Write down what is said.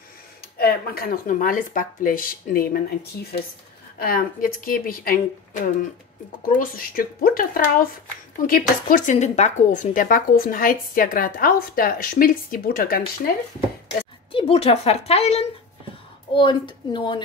Man kann auch normales Backblech nehmen, ein tiefes. Jetzt gebe ich ein großes Stück Butter drauf und gebe das kurz in den Backofen. Der Backofen heizt ja gerade auf, da schmilzt die Butter ganz schnell. Die Butter verteilen und nun